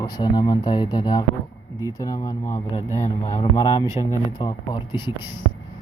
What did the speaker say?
Saan naman tayo dadako? Dito naman mga brad. Ayan, marami siyang ganito, 46.